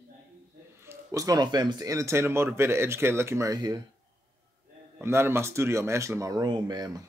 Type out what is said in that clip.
What's going on, fam? It's the Entertainer, Motivator, Educator, Lucky Murray here. I'm not in my studio. I'm actually in my room, man. My